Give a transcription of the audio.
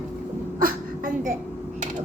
아, 안 돼.